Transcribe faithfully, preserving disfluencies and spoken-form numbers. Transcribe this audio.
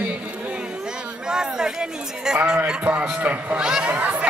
Pastor Denise. All right, Pastor. Pastor.